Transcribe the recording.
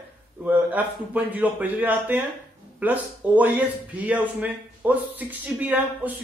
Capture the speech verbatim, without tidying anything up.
F two point zero aperture आते हैं, plus O I S भी है उसमें, और six G B RAM और।